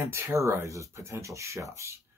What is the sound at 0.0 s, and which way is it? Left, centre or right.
Speech, right.